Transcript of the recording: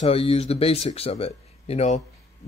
How I use the basics of it, you know.